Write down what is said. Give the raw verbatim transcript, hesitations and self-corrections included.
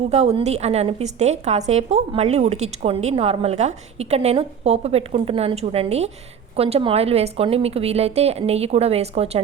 ఉంది అని అనిపిస్తే కాసేపు మళ్ళీ ఉడికించుకోండి నార్మల్గా. ఇక్కడ నేను పోపు పెట్టుకుంటున్నాను చూడండి. కొంచెం ఆయిల్ వేసుకోండి, మీకు వీలైతే నెయ్యి కూడా వేసుకోవచ్చు.